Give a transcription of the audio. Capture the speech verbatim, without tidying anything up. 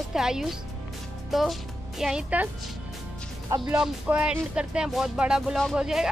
है आयुष। तो यहीं तक अब ब्लॉग को एंड करते हैं, बहुत बड़ा ब्लॉग हो जाएगा।